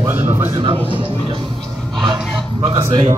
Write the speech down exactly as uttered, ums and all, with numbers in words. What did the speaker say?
Wale nafanya nao kuja mpaka sasa hivi.